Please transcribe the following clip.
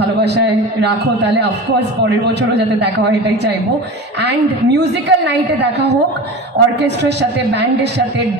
ভালোবাসায় রাখো, তাহলে অফকোর্স পরের বছরও যাতে দেখা হয় এটাই চাইবো। অ্যান্ড মিউজিক্যাল নাইটে দেখা হোক, অর্কেস্ট্রার সাথে, ব্যান্ডের সাথে।